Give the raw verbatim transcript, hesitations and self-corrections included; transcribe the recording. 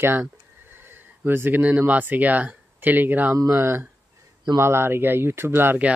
ekan. O'zini nimasiga, Telegrammi nimalariga, YouTube'larga.